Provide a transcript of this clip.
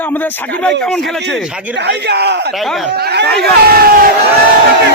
আমাদের সাকিব ভাই কেমন খেলেছে? সাকির ভাই টাইগার। টাইগার।